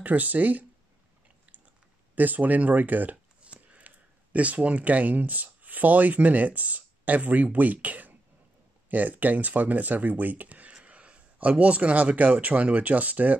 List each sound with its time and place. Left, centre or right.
0.0 s speech: right
2.1 s speech: right